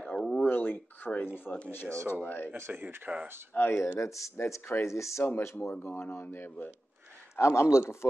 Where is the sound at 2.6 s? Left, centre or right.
Right.